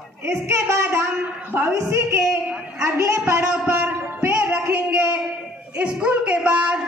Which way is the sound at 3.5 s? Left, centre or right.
Centre.